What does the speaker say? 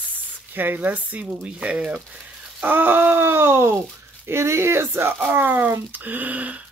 Okay, let's see what we have. Oh, it is.